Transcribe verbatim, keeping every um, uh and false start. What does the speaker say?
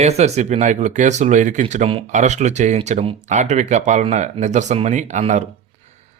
వైఎస్ఆర్సీపీ నాయకులు కేసుల్లో ఇరికించడం, అరెస్టులు చేయించడం ఆటవిక పాలన నిదర్శనమని అన్నారు.